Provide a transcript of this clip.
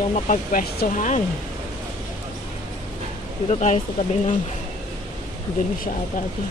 Mapagpwestuhan. Dito tayo sa tabi ng Indonesia ata ito.